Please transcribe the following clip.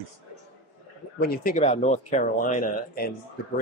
When you think about North Carolina and the